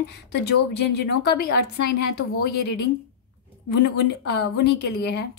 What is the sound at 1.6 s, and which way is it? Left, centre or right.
Speech, left.